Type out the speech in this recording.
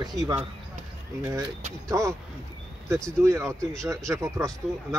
Archiwach. I to decyduje o tym, że po prostu